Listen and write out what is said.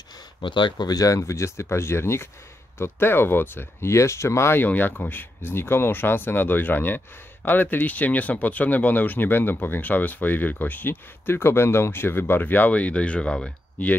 Bo tak jak powiedziałem, 20 październik, to te owoce jeszcze mają jakąś znikomą szansę na dojrzanie, ale te liście im nie są potrzebne, bo one już nie będą powiększały swojej wielkości, tylko będą się wybarwiały i dojrzewały.